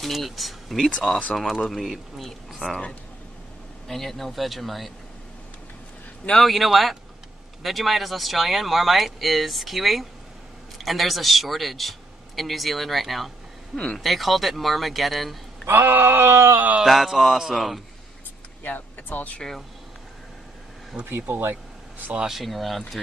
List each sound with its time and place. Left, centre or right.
0.0 s speech: centre
3.8 s speech: centre
6.4 s speech: centre
15.7 s a sound: right
16.5 s speech: right
16.8 s speech: centre
18.6 s speech: left
21.0 s a sound: right
22.2 s speech: centre